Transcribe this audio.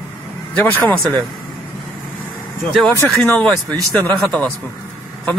Же башка маселе? Жок. Же вообще кыйналбайсызбы, иштен рахат аласызбы?